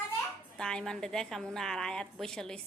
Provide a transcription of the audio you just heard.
তা আইমানরে দেখামু না, আর আয়াত বৈশা লইছে।